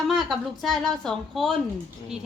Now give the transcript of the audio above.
มากับลูกชายเราสองคนที่